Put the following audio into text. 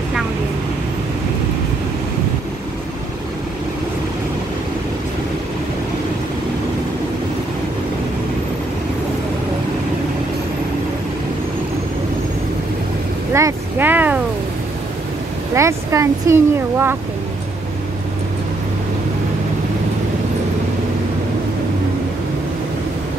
Lang din. Let's go. Let's continue walking.